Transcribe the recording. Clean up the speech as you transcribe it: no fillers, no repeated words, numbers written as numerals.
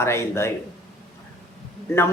ஆராய்ந்தால் நம்.